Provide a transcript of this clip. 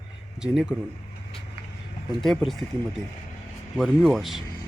जेणेकरून कोणत्याही परिस्थितीमध्ये वर्मी वॉश.